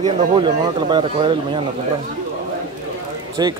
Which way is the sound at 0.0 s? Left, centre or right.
Centre.